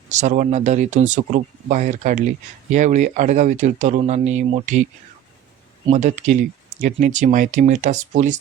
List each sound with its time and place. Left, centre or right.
0.1 s speech: right